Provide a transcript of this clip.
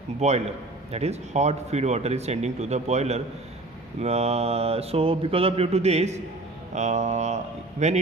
boiler, that is hot feed water is sending to the boiler. So because of due to this, when